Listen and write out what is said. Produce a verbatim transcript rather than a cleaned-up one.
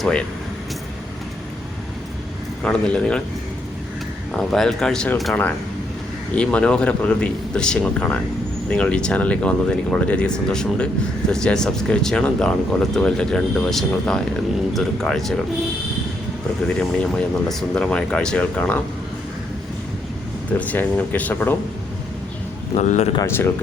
വയൽ കാണുന്നില്ലേ നിങ്ങൾ? ആ വയൽ കാഴ്ചകൾ കാണാൻ, ഈ മനോഹര പ്രകൃതി ദൃശ്യങ്ങൾ കാണാൻ നിങ്ങൾ ഈ ചാനലിലേക്ക് വന്നത് എനിക്ക് വളരെയധികം സന്തോഷമുണ്ട്. തീർച്ചയായും സബ്സ്ക്രൈബ് ചെയ്യണം. ഇതാണ് കോലത്ത് വയലിന്റെ രണ്ട് വശങ്ങൾ. താ എന്തൊരു കാഴ്ചകൾ, പ്രകൃതി രമണീയമായ നല്ല സുന്ദരമായ കാഴ്ചകൾ കാണാം. തീർച്ചയായും നിങ്ങൾക്ക് ഇഷ്ടപ്പെടും. നല്ലൊരു കാഴ്ചകൾക്ക്.